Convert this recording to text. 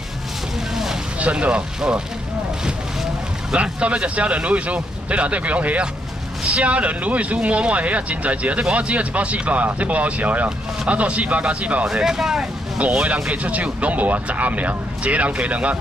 生的哦，好。来，上面食虾仁如意酥，这内底规拢虾啊。虾仁如意酥满满的虾啊，真济只，这外口只啊一包400啊，这无好笑的啦。啊，做400加400偌济？五个人加出手拢无啊，10暗尔，一个人加两暗。